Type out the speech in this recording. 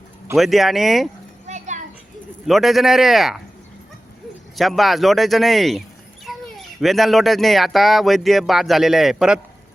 वैद्य आणि लोटायचं नाही रे. शाब्बास, लोटायचं नाही. वेदांत, लोटायचं नाही. आता वैद्य बाद झालेलं आहे. परत.